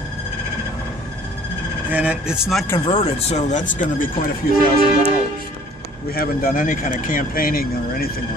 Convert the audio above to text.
And it's not converted, so that's going to be quite a few thousand dollars. We haven't done any kind of campaigning or anything.